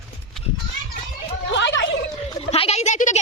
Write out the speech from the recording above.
Hi guys, তুই তো।